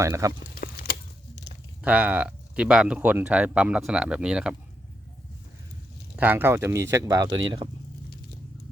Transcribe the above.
น่อยนะครับ ถ้าที่บ้านทุกคนใช้ปั๊มลักษณะแบบนี้นะครับ ทางเข้าจะมีเช็ควาล์วตัวนี้นะครับ